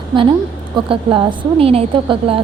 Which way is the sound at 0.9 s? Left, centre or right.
Right.